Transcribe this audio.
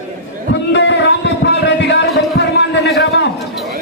కుందూరు రాంభూపాల్ రెడ్డి గారు, గుంపర్మాందిన గ్రామం.